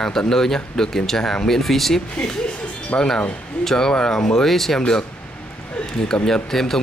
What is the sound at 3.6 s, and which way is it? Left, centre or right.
Speech, centre.